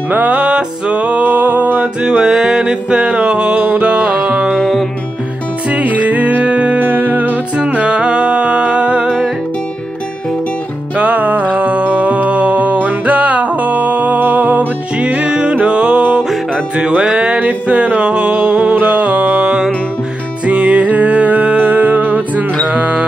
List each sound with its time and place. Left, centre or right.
0.1 s music: right
2.0 s music: right
4.6 s music: centre
5.7 s music: right
6.8 s music: right
7.7 s music: right
11.0 s music: right
15.0 s music: right
17.4 s music: right